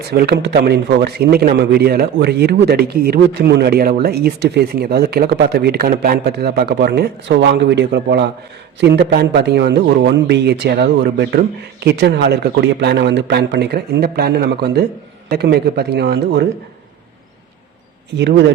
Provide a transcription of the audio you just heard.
Welcome to Tamil Infovores. இன்றைக்கி நம்ம வீடியோவில் ஒரு 20 அடிக்கு 23 அடி அளவுள்ள ஈஸ்ட் ஃபேஸிங், அதாவது கிழக்கு பார்த்த வீட்டுக்கான பிளான் பற்றி தான் பார்க்க போகிறோங்க. ஸோ வாங்க வீடியோக்குள்ளே போகலாம். ஸோ இந்த பிளான் பார்த்தீங்கன்னா வந்து ஒரு 1 BHK, அதாவது ஒரு bedroom kitchen hall இருக்கக்கூடிய பிளானை வந்து பிளான் பண்ணிக்கிறேன். இந்த பிளான் நமக்கு வந்து கிழக்கு மேற்கு பார்த்தீங்கன்னா வந்து ஒரு 20.